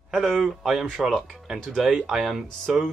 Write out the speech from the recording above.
Hello, I am Sherlock, and today I am so